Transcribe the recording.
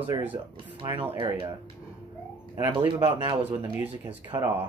Bowser's final area. And I believe about now is when the music has cut off.